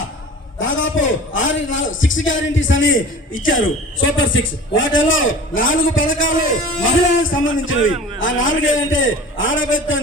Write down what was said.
దాదాపు 6 గ్యారంటీస్ అని ఇచ్చారు, సూపర్ 6. వాటిల్లో 4 పథకాలు మహిళలకు సంబంధించినవి. ఆ 4 ఏంటంటే ఆడబిడ్డ.